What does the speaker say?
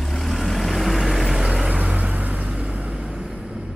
(no speech)